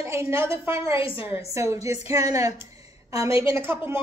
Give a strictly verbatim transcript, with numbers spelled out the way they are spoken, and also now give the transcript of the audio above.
Another fundraiser. So just kind of uh, maybe in a couple more.